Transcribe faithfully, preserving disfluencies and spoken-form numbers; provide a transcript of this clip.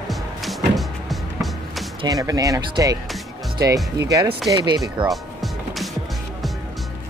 Tanner Banana, stay. Stay. You gotta stay, baby girl.